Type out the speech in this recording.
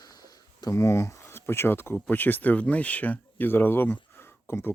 Тому спочатку почистив днище і заразом.